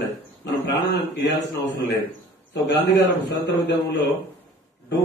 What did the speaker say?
మనం ప్రాణం ఇవ్వాల్సిన అవసరం లేదు. సో గాంధీ గారు స్వతంత్ర ఉద్యమంలో.